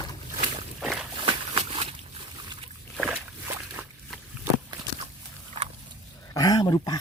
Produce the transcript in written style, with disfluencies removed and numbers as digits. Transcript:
มาดูปลา